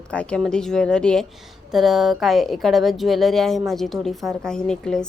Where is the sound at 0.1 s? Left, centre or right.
Centre.